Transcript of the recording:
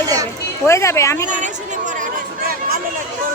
হয়ে যাবে, হয়ে যাবে। আমি।